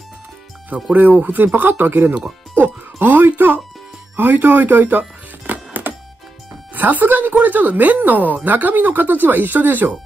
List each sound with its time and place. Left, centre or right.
0.7 s speech: right
1.2 s speech: right
2.5 s music: right
4.2 s speech: right
5.5 s music: right
6.7 s speech: right